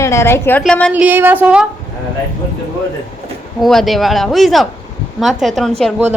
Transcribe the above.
રાખી એટલે માન લઈ આવ્યા છો હો. હોવા દે વાળા, હુઈ જાવ માથે ત્રણ ચાર ગોદડા.